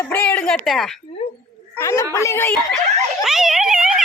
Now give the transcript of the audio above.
அப்படியே எடுங்க அத்தை. அந்த பிள்ளைங்களை.